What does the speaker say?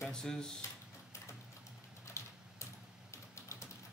Fences.